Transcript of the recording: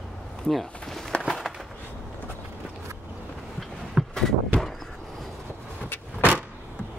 Yeah.